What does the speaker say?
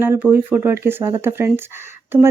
ಭುವಿ food ವರ್ಲ್ಡ್ಗೆ ಸ್ವಾಗತ friends. ತುಂಬ.